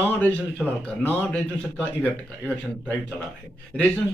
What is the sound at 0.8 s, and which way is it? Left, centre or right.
Speech, centre.